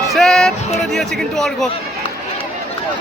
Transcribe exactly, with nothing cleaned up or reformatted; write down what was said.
Save করে দিয়েছে কিন্তু অর্ঘ।